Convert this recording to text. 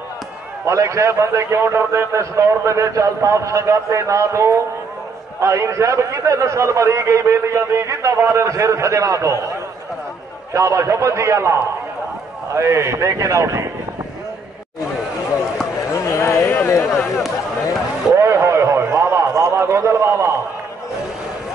मलिक साहब बंदे क्यों डरदे इस दौर दे विच अल्ताफ संगाते ना तो आहिर साहब किते नस्ल मरी गई बेलियां दी जिंदा वारे सिर सजना तो। शाबाश पंजी आला आए लेकिन आउट। ओए होए होए वाह वाह वाह वाह गोंदल वाह वाह।